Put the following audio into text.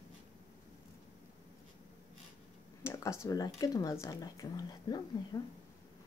ያው ቀስ ብላችሁ ትመዛላችሁ ማለት ነው። ይኸው።